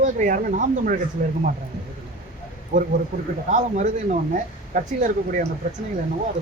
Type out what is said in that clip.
யாருமே நாம் தமிழர் கட்சியில் இருக்க மாட்டாங்க. ஒரு குறிப்பிட்ட காலம் வருதுன்னு ஒன்று கட்சியில் இருக்கக்கூடிய அந்த பிரச்சனைகள் என்னவோ அதை.